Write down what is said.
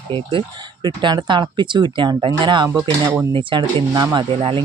ഇട്ടാണ്ട് തിളപ്പിച്ച് ഊറ്റാണ് കേട്ടോ. ഇങ്ങനെ ആകുമ്പോൾ പിന്നെ ഒന്നിച്ചാണ്ട് തിന്നാൽ മതിയല്ലോ. അല്ലെങ്കിൽ.